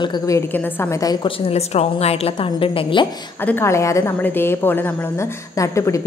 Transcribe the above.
മേടിക്കുന്ന സമയത്ത് അതിൽ കുറച്ച് നല്ല സ്ട്രോങ് ആയിട്ടുള്ള തണ്ടുണ്ടെങ്കിൽ അത് കളയാതെ നമ്മൾ ഇതേപോലെ നമ്മളൊന്ന് നട്ടുപിടിപ്പിക്കുക.